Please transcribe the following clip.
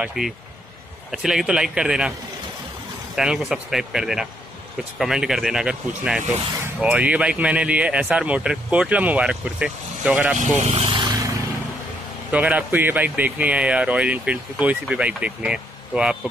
बाकी अच्छी लगी तो लाइक कर देना, चैनल को सब्सक्राइब कर देना, कुछ कमेंट कर देना अगर पूछना है तो। और ये बाइक मैंने ली है SR motor Kotla Mubarakpur से। तो अगर आपको ये बाइक देखनी है या रॉयल इनफील्ड की कोई सी भी बाइक देखनी है तो आप